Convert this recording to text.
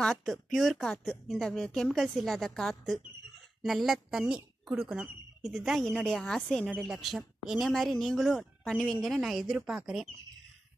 காற்று, பியூர் காற்று, இந்த கெமிக்கல்ஸ் இல்லாத காற்று, நல்ல தண்ணி கொடுக்கணும். இதுதான் என்னுடைய ஆசை, என்னுடைய லட்சியம். என்னை மாதிரி நீங்களும் பண்ணுவீங்கன்னு நான் எதிர்பார்க்குறேன்.